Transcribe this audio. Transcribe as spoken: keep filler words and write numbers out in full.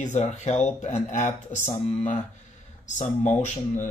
Help and add some, uh, some motion.